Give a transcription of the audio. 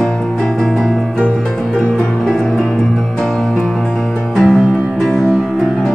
(no speech)